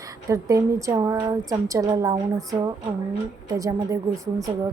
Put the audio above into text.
तर ते मी चमच्याला लावून असं त्याच्यामध्ये घुसून सगळं.